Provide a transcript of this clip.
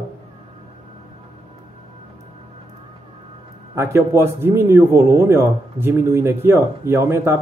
Aqui eu posso diminuir o volume, ó, diminuindo aqui, ó, e aumentar.